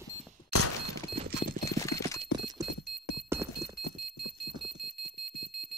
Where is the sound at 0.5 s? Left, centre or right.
Left.